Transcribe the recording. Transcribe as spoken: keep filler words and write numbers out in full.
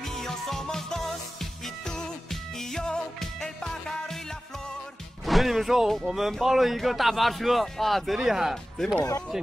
我跟你们说，我们包了一个大巴车啊，贼厉害，贼猛。现。